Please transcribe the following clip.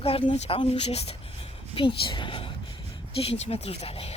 Ogarnąć, a on już jest 5-10 metrów dalej.